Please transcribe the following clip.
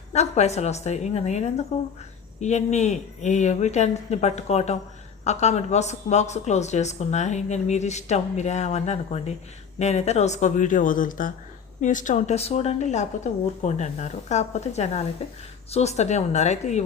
నాకు పైసలు వస్తాయి. ఇంకా నేనెందుకు ఇవన్నీ వీటన్నిటిని పట్టుకోవటం? ఆ comment box close చేసుకున్నా. ఇంకా మీరు ఇష్టం, మీరేమన్నా అనుకోండి, నేనైతే రోజుకో వీడియో వదులుతా, మీ ఇష్టం ఉంటే చూడండి, లేకపోతే ఊరుకోండి అన్నారు. కాకపోతే జనాలు అయితే చూస్తూనే ఉన్నారు. అయితే ఈ